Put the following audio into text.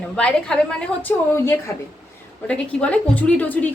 বাইরে খাবে মানে হচ্ছে ও ইয়ে খাবে, ওটাকে কি বলে, কচুরি টচুরি।